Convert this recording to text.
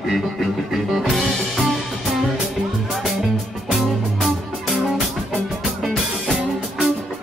(no speech)